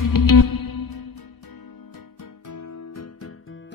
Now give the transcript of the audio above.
(no speech)